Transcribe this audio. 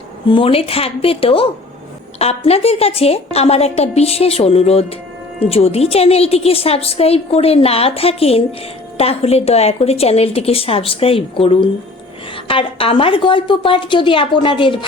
মনে থাকবে তো? আপনাদের কাছে আমার একটা বিশেষ অনুরোধ, যদি চ্যানেলটিকে সাবস্ক্রাইব করে না থাকেন তাহলে দয়া করে চ্যানেলটিকে সাবস্ক্রাইব করুন। আর আমার গল্প পাঠ যদি আপনাদের